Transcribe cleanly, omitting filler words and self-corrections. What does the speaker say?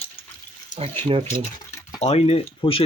Akinator. Aynı poşet.